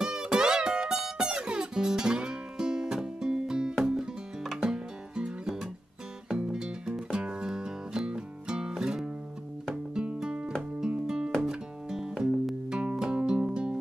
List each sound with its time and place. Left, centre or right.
0.0 s music: centre